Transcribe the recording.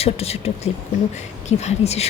ছোট্ট ছোট্ট ক্লিপগুলো কি ভারী যে।